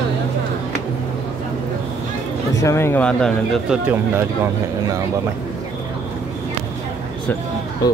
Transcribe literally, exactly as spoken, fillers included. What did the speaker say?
下面一个嘛，咱们就做电频道就讲，那拜拜。是。